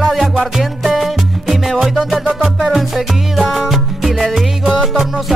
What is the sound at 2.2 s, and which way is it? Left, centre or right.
Music, centre.